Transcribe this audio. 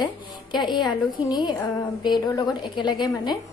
এতিয়া এই আলুখিনি ব্ৰেডৰ লগত একেলগে মানে।